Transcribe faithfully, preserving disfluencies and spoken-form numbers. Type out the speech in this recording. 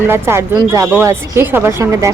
আমরা চারজন যাব আজকে, সবার সঙ্গে দেখা।